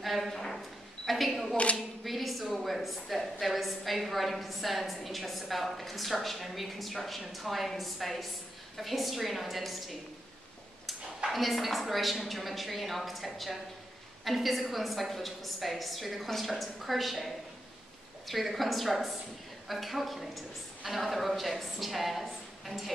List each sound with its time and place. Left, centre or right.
0.0 s a woman's voice: centre
11.3 s a woman's voice: centre